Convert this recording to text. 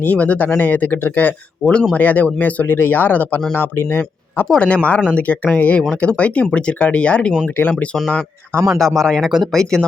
நீ வந்து தண்டனை ஏற்றுக்கிட்டு இருக்க, ஒழுங்கு மரியாதையை உண்மையை சொல்லிடு, யார் அதை பண்ணுனா அப்படின்னு. அப்போ உடனே மாறன் வந்து கேட்குறாங்க, ஏய் உனக்கு எதுவும் பைத்தியம் பிடிச்சிருக்காடி, யாரடி உங்ககிட்ட எல்லாம் இப்படி சொன்னான்? ஆமாண்டா மாறா, எனக்கு வந்து பைத்தியம் தான்.